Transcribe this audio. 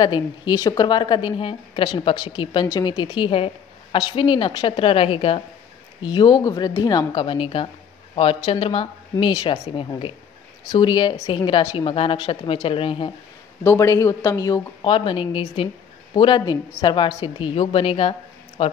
का दिन, ये शुक्रवार का दिन है, कृष्ण पक्ष की पंचमी तिथि है, अश्विनी नक्षत्र रहेगा, योग वृद्धि नाम का बनेगा और चंद्रमा मेष राशि में होंगे। सूर्य सिंह राशि मघा नक्षत्र में चल रहे हैं। दो बड़े ही उत्तम योग और बनेंगे इस दिन। पूरा दिन सर्वार्थ सिद्धि योग बनेगा और।